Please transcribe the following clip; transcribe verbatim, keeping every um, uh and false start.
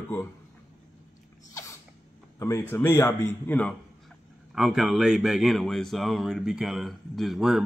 I mean, to me, I be, you know, I'm kind of laid back anyway, so I don't really be kind of just worrying.